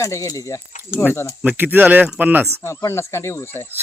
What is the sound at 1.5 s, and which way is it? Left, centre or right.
Speech, right.